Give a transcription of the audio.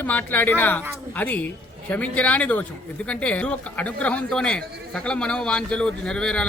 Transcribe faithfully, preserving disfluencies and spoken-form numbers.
మాట్లాడినా అది క్షమించరాని దోషం. ఎందుకంటే గురువు యొక్క అనుగ్రహంతోనే సకల మనోవాంఛలు నెరవేరాలి.